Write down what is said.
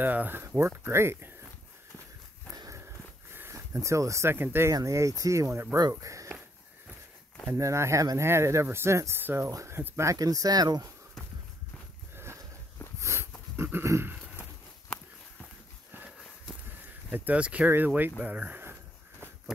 Worked great until the second day on the AT when it broke. And then I haven't had it ever since, so it's back in the saddle. It does carry the weight better.